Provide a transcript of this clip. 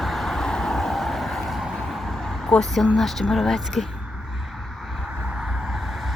Костял наш Чемеровецький.